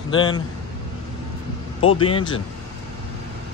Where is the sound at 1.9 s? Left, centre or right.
Centre.